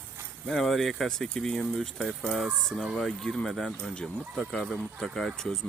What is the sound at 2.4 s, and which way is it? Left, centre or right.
Speech, centre.